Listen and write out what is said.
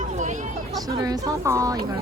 줄을 서서 이걸.